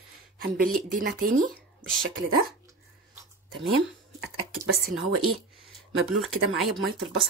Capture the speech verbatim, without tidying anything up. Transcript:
هنبل ايدينا تاني بالشكل ده. تمام، اتاكد بس ان هو إيه مبلول كده معايا بميه البصل.